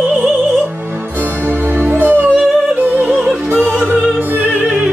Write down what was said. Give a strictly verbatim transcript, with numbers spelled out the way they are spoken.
Lasciarmi.